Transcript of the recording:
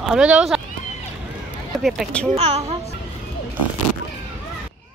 Ano daw sa picture? Ahas.